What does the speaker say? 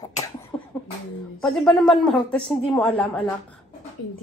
Pwede ba naman Martes, hindi mo alam, anak? Hindi.